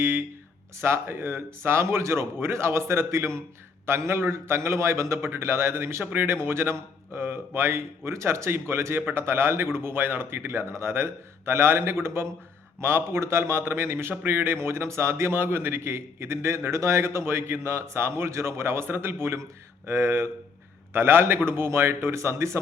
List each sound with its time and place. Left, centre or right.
0.0 s a man's voice: right